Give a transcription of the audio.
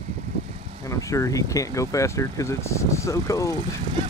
And I'm sure he can't go faster because it's so cold.